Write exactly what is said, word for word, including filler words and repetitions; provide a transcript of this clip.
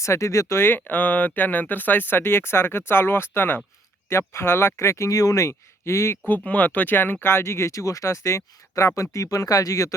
साठी देतोय. त्यानंतर साईजसाठी एकसारखं चालू असताना त्या फळाला क्रॅकिंग येऊ नये ही खूप महत्त्वाची आणि काळजी घ्यायची गोष्ट असते, तर आपण ती पण काळजी घेतो.